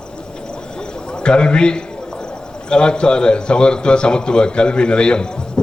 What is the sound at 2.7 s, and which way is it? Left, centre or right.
A man's voice, left.